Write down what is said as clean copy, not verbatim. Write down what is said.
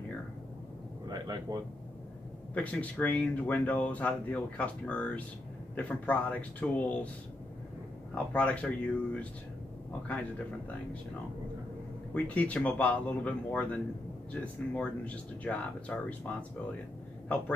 Here. Like what? Fixing screens, windows, how to deal with customers, different products, tools, how products are used, all kinds of different things, you know. Okay. We teach them about a little bit more than just a job. It's our responsibility to help bring